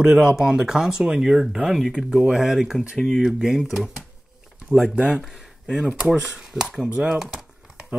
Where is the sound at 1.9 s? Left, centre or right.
Centre.